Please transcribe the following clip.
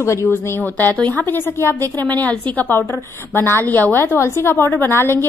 Sugar use नहीं होता है। तो यहाँ पे जैसा कि आप देख रहे हैं मैंने अलसी का पाउडर बना लिया हुआ है। तो अलसी का पाउडर बना लेंगे।